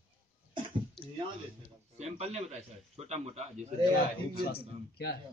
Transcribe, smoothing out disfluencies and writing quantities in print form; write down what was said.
Sample नहीं बताया sir, छोटा मोटा जैसे क्या है? क्या है?